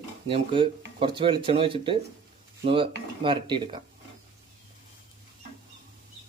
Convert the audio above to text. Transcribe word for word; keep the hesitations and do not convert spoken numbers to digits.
ഇനി നമുക്ക് കുറച്ച് വെളിച്ചെണ്ണ വെച്ചിട്ട് ഒന്ന് വരട്ടിയെടുക്കാം.